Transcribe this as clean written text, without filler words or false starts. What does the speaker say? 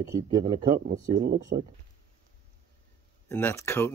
Keep giving a coat and we'll see what it looks like. And that's coat